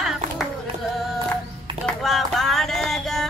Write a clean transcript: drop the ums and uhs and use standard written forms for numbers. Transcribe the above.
पूर ग, जोगवा वाढ ग.